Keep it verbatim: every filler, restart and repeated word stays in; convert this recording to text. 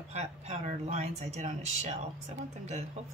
Powder lines I did on his shell, because I want them to hopefully.